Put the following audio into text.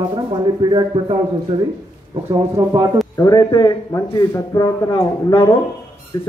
మాత్రం మళ్ళీ పీడియాక్ట్ పెట్టాల్సి వస్తుంది ఒక సంవత్సరం పాటు. ఎవరైతే మంచి సత్ప్రవర్తన ఉన్నారో.